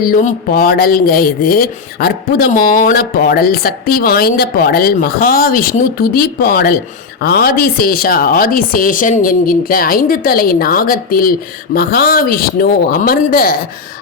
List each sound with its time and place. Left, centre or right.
0.0 s speech: left